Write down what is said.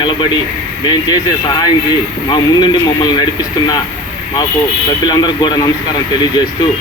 నిలబడి మేము చేసే సహాయంకి మా ముందుండి మమ్మల్ని నడిపిస్తున్న మాకు సభ్యులందరికీ కూడా నమస్కారం తెలియజేస్తూ.